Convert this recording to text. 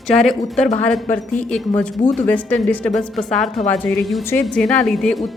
જ્યારે ઉત્તર ભારત પરથી એક મજબૂત વેસ્ટર્ન ડિસ્ટર્બન્સ પસાર થવા જઈ રહ્યું છે, જેના લીધે.